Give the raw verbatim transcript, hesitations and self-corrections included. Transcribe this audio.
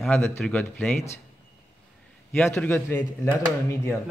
هذا ال pterygoid plate، يا pterygoid plate، lateral ولا medial؟